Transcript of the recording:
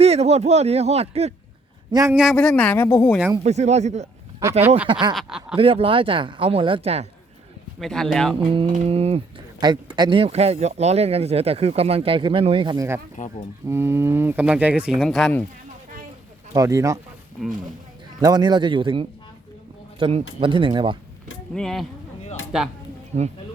พี่ตะพวดพวกนี้ฮอดกึก ย่างย่างไปทางหน้าแม่บ่ฮู้หยังไปซื้อ110ไปโลก เรียบร้อยจ้ะเอาหมดแล้วจ้ะ ไม่ทันแล้ว ไอ้อันนี้แค่ล้อเล่นกันเฉยๆแต่คือกำลังใจคือแม่นุ้ยครับนี่ครับ ครับผม กำลังใจคือสิ่งสำคัญ ก็ดีเนาะ อืม แล้ววันนี้เราจะอยู่ถึง จนวันที่1เลยปะ นี่ไงจ้ะ อืม